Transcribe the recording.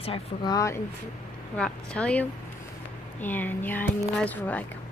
I forgot to tell you. And yeah, and you guys were like